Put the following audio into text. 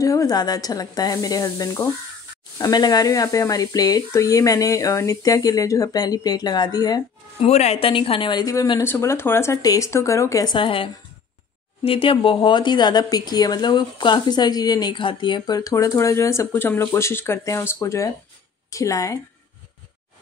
जो है वो ज़्यादा अच्छा लगता है मेरे हस्बैंड को। अब मैं लगा रही हूँ यहाँ पे हमारी प्लेट। तो ये मैंने नित्या के लिए जो है पहली प्लेट लगा दी है। वो रायता नहीं खाने वाली थी, पर मैंने उससे बोला थोड़ा सा टेस्ट तो करो कैसा है। नित्या बहुत ही ज़्यादा पिकी है, मतलब वो काफ़ी सारी चीज़ें नहीं खाती है, पर थोड़ा थोड़ा जो है सब कुछ हम लोग कोशिश करते हैं उसको जो है खिलाएँ।